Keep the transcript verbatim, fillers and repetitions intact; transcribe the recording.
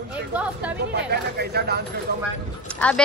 एक दो हफ्ता भी नहीं रहेगा। कैसा डांस करता हूँ मैं। अबे।